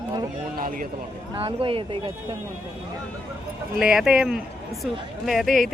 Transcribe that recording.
3-4 ఈతలు ఉంటాయి. నాలుగో ఈత ఖచ్చితంగా ఉంటుంది. లేత అయితే.